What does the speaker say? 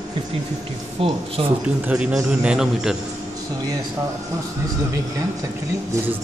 1554. So 1539 nanometer. So yes, of course, this is the wavelength actually. This is.